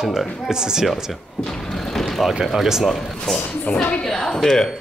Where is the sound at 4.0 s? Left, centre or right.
Centre.